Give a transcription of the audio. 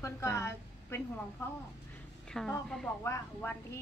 เพิ่นก็เป็นห่วงพ่อ ค่ะ พ่อก็บอกว่าวันที่